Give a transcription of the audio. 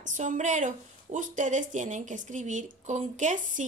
Sombrero. Ustedes tienen que escribir con qué